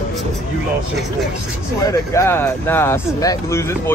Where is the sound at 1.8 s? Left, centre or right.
Centre.